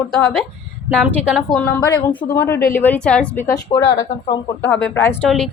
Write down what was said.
করতে হবে। নাম, ঠিকানা, ফোন নাম্বার এবং শুধুমাত্র ডেলিভারি চার্জ বিকাশ করে অর্ডার কনফার্ম করতে হবে। প্রাইসটাও লিখে।